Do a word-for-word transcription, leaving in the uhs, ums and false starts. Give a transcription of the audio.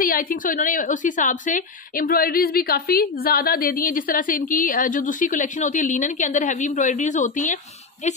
I think so इन्होंने उस हिसाब से एम्ब्रॉयडरीज भी काफ़ी ज़्यादा दे दी हैं, जिस तरह से इनकी जो दूसरी कलेक्शन होती है लीनन के अंदर हैवी एम्ब्रॉयडरीज होती हैं। इस।